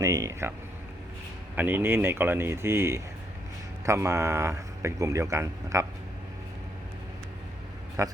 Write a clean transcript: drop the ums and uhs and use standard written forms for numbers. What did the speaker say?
นี่ครับ อันนี้นี่ในกรณีที่ ถ้ามาเป็นกลุ่มเดียวกันนะครับ ถ้า